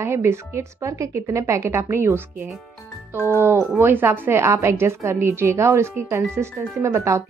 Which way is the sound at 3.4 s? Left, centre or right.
Right.